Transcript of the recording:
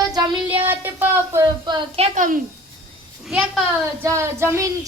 જમીન લેવા તે કે જમીન.